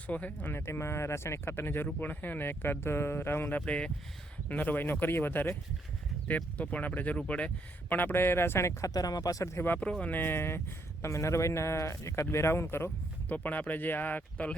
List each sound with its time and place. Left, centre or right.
0.1 s speech: left
0.5 s speech: left
3.5 s speech: left
6.2 s speech: left
8.9 s speech: left
9.6 s speech: left
11.0 s speech: left
13.2 s speech: left